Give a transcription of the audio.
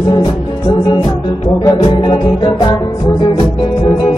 我们。